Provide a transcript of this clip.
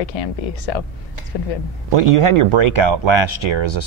I can be. So it's been good. Well, you had your breakout last year as a